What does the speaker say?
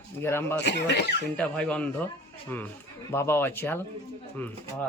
গ্রামবাসী, তিনটা ভাই অন্ধ, বাবা অচল। আর।